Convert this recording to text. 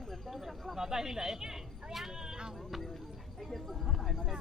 ได้ที่ไหน